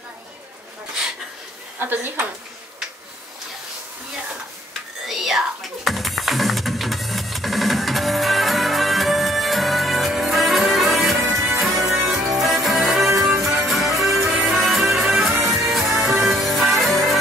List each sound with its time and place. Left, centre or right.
1.8 s speech: right
5.0 s music: centre